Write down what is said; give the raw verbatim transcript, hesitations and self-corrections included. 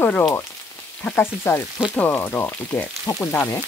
버터로 닭가슴살 버터로 이렇게 볶은 다음에.